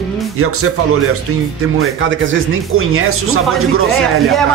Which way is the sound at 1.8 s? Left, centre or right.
Right.